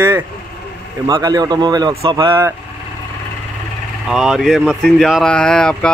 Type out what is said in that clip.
ये Mahakali automobile workshop है और ये मशीन जा रहा है आपका।